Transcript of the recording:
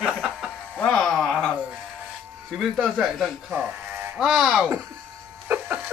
Ah! See, when it does that, it don't cut. Ow!